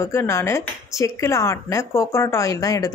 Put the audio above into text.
நான் செக்கில் ஆட்டின கோகோனட் ஆயில் தான் எடுத்து.